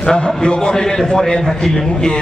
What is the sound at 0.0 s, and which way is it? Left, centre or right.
A man's voice, left.